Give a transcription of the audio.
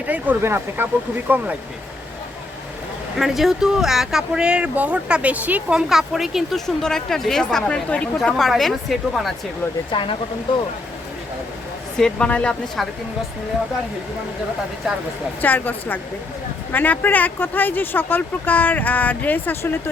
এটাই করবেন আপনি, কাপড় খুবই কম লাগবে। মানে যেহেতু কাপড়ের বহরটা বেশি, কম কাপড়ে কিন্তু সুন্দর একটা ড্রেস আপনারা তৈরি করতে পারবেন। সেটও বানাচ্ছি এগুলো দিয়ে, চায়না কটন তো। সেট বানাইলে আপনি 3.5 গজ নিলে হবে, আর হেলদি মানুষ যারা তাদের 4 গজ লাগবে। 4 গজ লাগবে। মানে আপনারা এক কথায় যে সকল প্রকার ড্রেস আসলে।